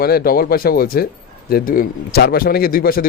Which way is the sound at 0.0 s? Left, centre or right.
Left.